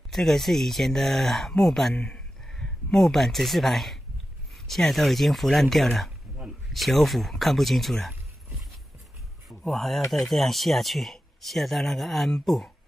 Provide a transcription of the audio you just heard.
这个是以前的木板指示牌，现在都已经腐烂掉了，修复看不清楚了。我还要再这样下去，下到那个鞍部。